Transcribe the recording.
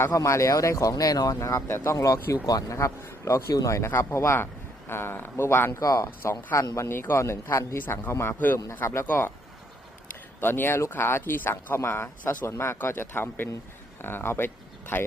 เข้ามาแล้วได้ของแน่นอนนะครับ แต่ต้องรอคิวก่อนนะครับ รอคิวหน่อยนะครับ เพราะว่า เมื่อวานก็2ท่านวันนี้ก็1ท่านที่สั่งเข้ามาเพิ่มนะครับ แล้วก็ ตอนนี้ลูกค้าที่สั่งเข้ามาซะส่วนมากก็จะทำเป็นเอาไปไถ